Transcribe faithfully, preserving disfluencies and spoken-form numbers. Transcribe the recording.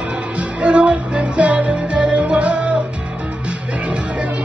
In the Western town of the dead world.